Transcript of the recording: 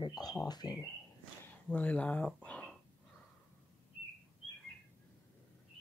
Coughing really loud.